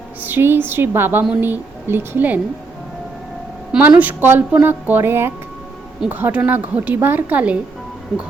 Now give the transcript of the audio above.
শ্রী শ্রী বাবামণি লিখিলেন, মানুষ কল্পনা করে এক, ঘটনা ঘটিবার কালে।